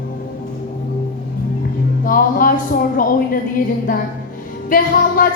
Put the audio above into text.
Dağlar sonra oynadı yerinden ve Hallaç.